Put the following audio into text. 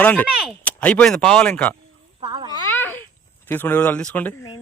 పదండి, అయిపోయింది, పావాలి ఇంకా. తీసుకోండి, ఎవరు తీసుకోండి.